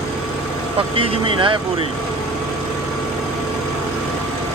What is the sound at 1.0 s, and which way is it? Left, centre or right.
Speech, centre.